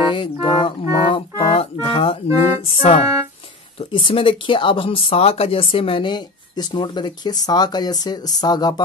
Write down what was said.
गा मा पा धा नी सा। तो इसमें देखिए अब हम सा का जैसे मैंने इस नोट में देखिए सा का जैसे सा गा पा।